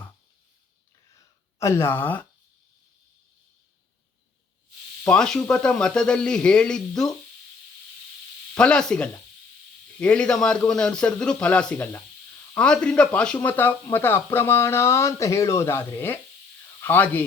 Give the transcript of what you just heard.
ಅಲ್ಲ, ಪಾಶುಪತ ಮತದಲ್ಲಿ ಹೇಳಿದ್ದು ಫಲ ಸಿಗಲ್ಲ, ಹೇಳಿದ ಮಾರ್ಗವನ್ನು ಅನುಸರಿಸಿದ್ರೂ ಫಲ ಸಿಗಲ್ಲ. ಆದ್ದರಿಂದ ಪಾಶುಪತ ಮತ ಅಪ್ರಮಾಣ ಅಂತ ಹೇಳೋದಾದರೆ, ಹಾಗೆ.